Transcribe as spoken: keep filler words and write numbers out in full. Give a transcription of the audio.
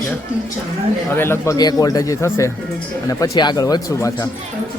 હવે લગભગ એક હોલ્ટ હજી થશે અને પછી આગળ વધશું પાછા.